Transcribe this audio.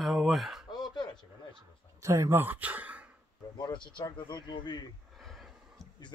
Ovo je Pa oteraće ga, neće da ostane. Time out. Morat će čak da dođu ovi.